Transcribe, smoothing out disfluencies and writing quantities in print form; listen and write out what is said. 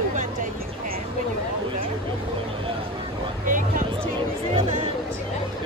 One day you can when you're older. Here comes Team New Zealand.